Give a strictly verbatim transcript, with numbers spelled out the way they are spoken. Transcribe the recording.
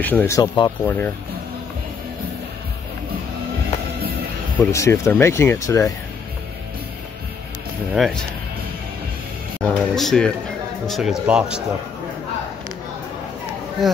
They sell popcorn here. We'll just see if they're making it today. All right. All right, I see it. Looks like it's boxed though. Yeah.